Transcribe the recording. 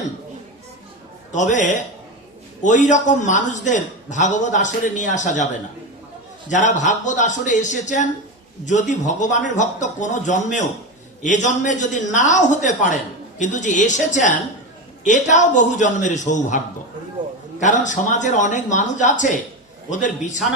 তবে ওই রকম মানুষদের ভাগবত আসরে নিয়ে আসা যাবে না। যারা ভাগবত আসরে এসেছেন, যদি ভগবানের ভক্ত কোনো জন্মেও, এ জন্মে যদি নাও হতে পারেন, কিন্তু যে এসেছেন এটাও বহু জন্মের সৌভাগ্য। কারণ সমাজের অনেক মানুষ আছে, ওদের বিছানা।